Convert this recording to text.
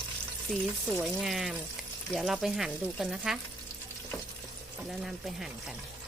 สีสวยงาม เดี๋ยวเราไปหั่นดูกันนะคะ เดี๋ยวเรานำไปหั่นกัน